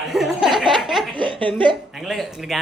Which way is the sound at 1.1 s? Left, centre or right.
Centre.